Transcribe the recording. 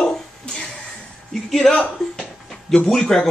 You can get up. Your booty crack.